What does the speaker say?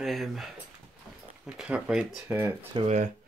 I can't wait to.